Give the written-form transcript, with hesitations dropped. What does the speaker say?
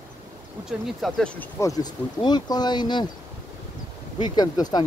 Uczennica też już tworzy swój ul kolejny. Weekend dostanie.